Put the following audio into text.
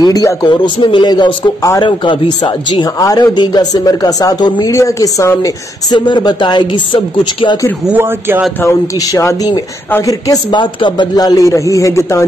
Media को, और उसमें मिलेगा उसको आरव का भी साथ। जी हाँ, आरव देगा सिमर का साथ और मीडिया के सामने सिमर बताएगी सब कुछ कि आखिर हुआ क्या था उनकी शादी में, आखिर किस बात का बदला ले रही है।